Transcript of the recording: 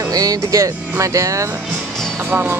We need to get my dad a bottle.